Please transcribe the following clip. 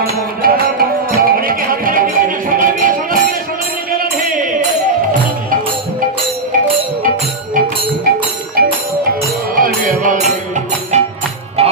অনেকে হাত তালি দিচ্ছে না, সবাই মিলে, সবাই মিলে, সবাই মিলে জয় রাধে। Hare Hare.